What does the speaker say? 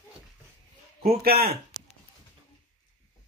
Kuka.